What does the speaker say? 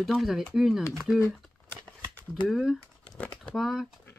Dedans, vous avez 1, 2, 2, 3,